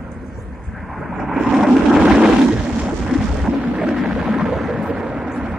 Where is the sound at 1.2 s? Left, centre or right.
Centre.